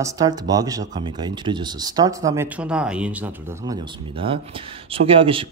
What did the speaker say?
Start 뭐 하기 시작합니까? Introduce. Start 다음에 to나 ing나 둘 다 상관이 없습니다. 소개하기.